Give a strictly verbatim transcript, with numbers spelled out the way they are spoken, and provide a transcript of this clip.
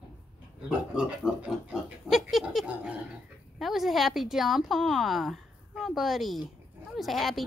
That was a happy jump, huh? Oh, buddy. That was a happy